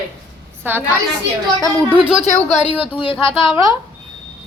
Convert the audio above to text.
સાત. મોઢું જો છે એવું કર્યું હતું, એ ખાતા આવડો.